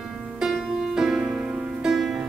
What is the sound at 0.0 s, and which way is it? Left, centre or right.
Music, centre.